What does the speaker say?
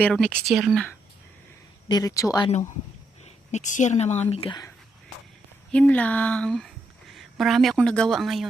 Pero next year na. Diretso ano. Next year na, mga amiga. Yun lang. Marami akong nagawa ngayon.